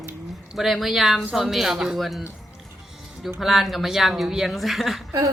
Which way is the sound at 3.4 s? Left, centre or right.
Centre.